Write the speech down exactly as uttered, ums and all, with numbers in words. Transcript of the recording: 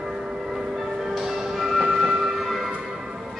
(no speech)